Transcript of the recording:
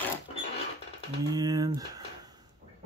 And